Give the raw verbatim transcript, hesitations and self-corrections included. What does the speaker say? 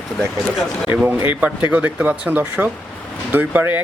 দেখাই দর্শক। এবং এই পার থেকেও দেখতে পাচ্ছেন দর্শক, দুই পারে।